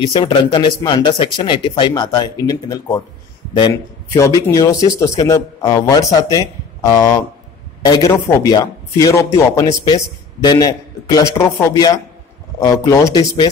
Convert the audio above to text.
इसे ड्रंकननेस में under section 85 में आता है Indian Penal Code. Then phobic neurosis, तो उसके अंदर वर्ड्स आते हैं agoraphobia, fear of the open space, then claustrophobia, closed space.